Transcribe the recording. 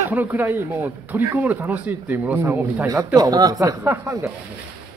このくらいもう取り込むの楽しいっていうムロさんを見たいなっては思ってます。